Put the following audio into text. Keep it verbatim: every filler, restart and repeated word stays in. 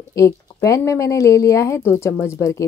एक पैन में मैंने ले लिया है दो चम्मच भर के।